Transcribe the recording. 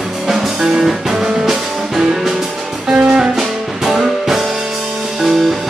(no speech)